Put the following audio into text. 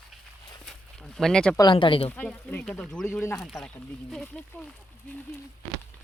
બંને ચપ્પલ હંતાડી દો. એટલે એક તો જોડી જોડી ના હંતાડા કરી દીધી. એટલે જ કહું.